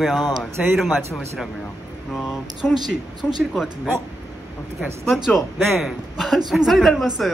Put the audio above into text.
제 이름 맞춰보시라고요. 송씨, 송씨일 것 같은데. 어? 어떻게 아셨지? 맞죠? 네. 송사리 닮았어요.